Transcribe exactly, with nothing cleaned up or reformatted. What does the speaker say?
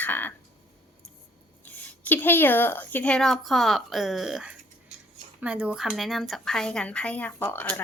คะ คิดให้เยอะ คิดให้รอบคอบ เออ มาดูคำแนะนำจากไพ่กันไพ่อยากบอกอะไร